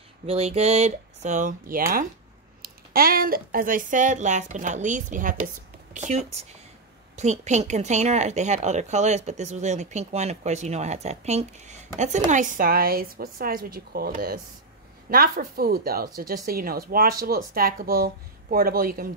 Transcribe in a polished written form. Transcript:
Really good. So yeah. And as I said, last but not least, we have this cute pink container. They had other colors, but this was the only pink one. Of course, you know I had to have pink. That's a nice size. What size would you call this? Not for food though. So just so you know, it's washable, it's stackable, portable. You can